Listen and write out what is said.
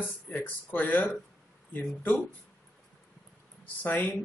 X square into sin.